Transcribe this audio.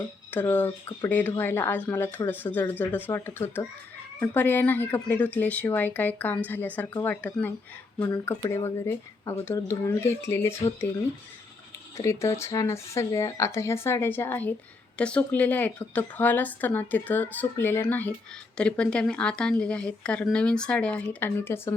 तर कपडे धुवायला आज मला थोडंसं जडजडच वाटत होतं, पण पर्याय नाही, कपडे धुतल्याशिवाय काय काम झाल्यासारखं वाटत नाही, म्हणून कपडे वगैरे अगोदर धुवून घेतलेलेच होते मी. तर इथं छान असं सगळ्या आता ह्या साड्या ज्या आहेत त्या सुकलेल्या आहेत, फक्त फॉल असताना तिथं सुकलेल्या नाहीत, तरी पण त्या मी आत आणलेल्या आहेत, कारण नवीन साड्या आहेत आणि त्याचं.